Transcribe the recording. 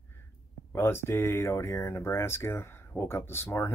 Well, it's day 8 out here in Nebraska. Woke up this morning.